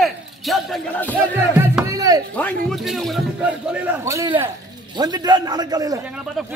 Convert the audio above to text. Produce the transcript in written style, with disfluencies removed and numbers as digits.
கேட்டேன் வாங்கி ஊத்தின உங்க ரெண்டு பேர் கொலையில வந்துட்டேன் நாணக்கலையில.